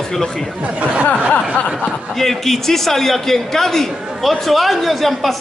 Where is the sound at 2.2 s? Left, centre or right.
Centre.